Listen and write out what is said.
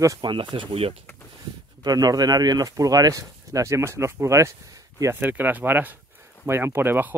Cuando haces guyot. Pero no ordenar bien los pulgares, las yemas en los pulgares y hacer que las varas vayan por debajo.